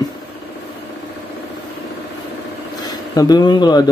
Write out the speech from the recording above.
Tapi memang kalau ada.